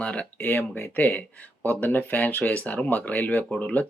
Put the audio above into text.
AM అయితే పొద్దున్నే fan show వేసినారు మాకు రైల్వే కోడూరులో.